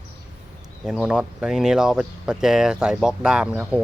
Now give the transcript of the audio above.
เห็นหัวน็อตแล้วทีนี้เราเอาประแจใส่บล็อกด้ามนะโห